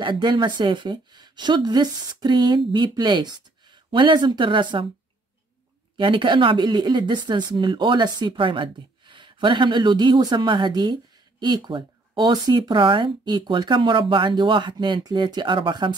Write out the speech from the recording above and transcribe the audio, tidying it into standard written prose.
قد إيه المسافة should this screen be placed؟ وين لازم تنرسم؟ يعني كأنه عم بيقول لي ال distance من ال O لل C prime قد إيه. فنحن بنقول له D، هو سماها D، equal OC prime equal كم مربع عندي؟ 1، 2، 3، 4، 5.